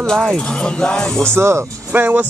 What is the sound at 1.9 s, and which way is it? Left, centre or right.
Speech, right.